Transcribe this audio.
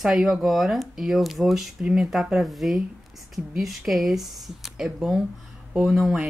Saiu agora e eu vou experimentar pra ver que bicho que é esse, se é bom ou não é.